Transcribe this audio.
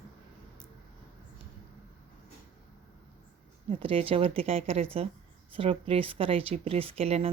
नाहीतर याच्यावरती काय करायचं, सरळ प्रेस करायची. प्रेस केल्यानंतर.